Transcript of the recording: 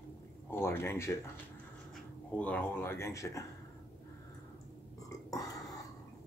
Whole lot of gang shit. Whole lot of gang shit.